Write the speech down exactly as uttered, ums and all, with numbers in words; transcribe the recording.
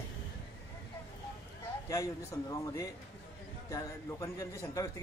त्या योजनेसंदर्भामध्ये त्या लोकांनी त्यांची शंका व्यक्त.